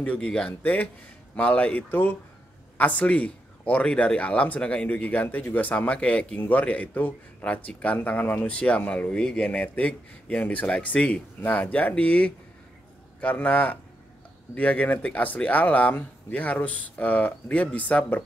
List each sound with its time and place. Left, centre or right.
0.0 s speech: centre